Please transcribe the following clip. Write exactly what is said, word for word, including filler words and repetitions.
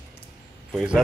Foi exatamente.